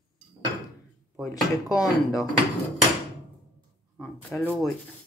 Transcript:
Poi il secondo, anche lui.